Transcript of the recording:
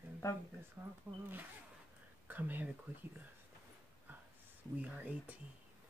Take this off. Come have a quickie with us. We are 18.